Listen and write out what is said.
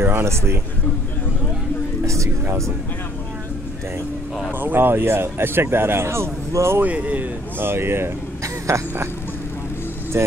Honestly. That's 2,000. Dang. Oh yeah, let's check that out. How low it is. Oh yeah. Dang.